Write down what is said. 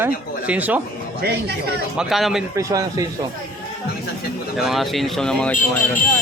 Sinso? Magkano may presyo ng sinso? Yung mga sinso ng mga ito, mga idol.